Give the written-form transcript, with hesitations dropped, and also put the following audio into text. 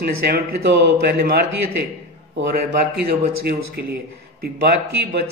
उसने 70 तो पहले मार दिए थे और बाकी जो बच गए उसके लिए भी बाकी बच।